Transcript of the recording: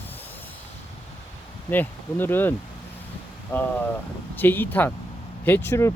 네, 오늘은 제2탄 배추를.